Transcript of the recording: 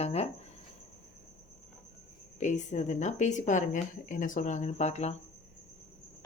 பேசுறதுன்னா பேசி பாருங்க, என்ன சொல்கிறாங்கன்னு பார்க்கலாம்.